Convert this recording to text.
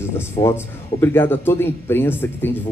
Das fotos. Obrigado a toda a imprensa que tem divulgado.